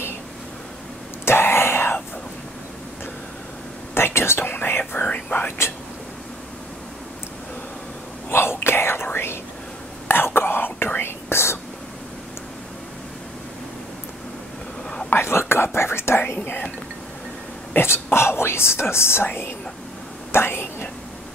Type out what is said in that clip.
To have. They just don't have very much low calorie alcohol drinks. I look up everything and it's always the same thing.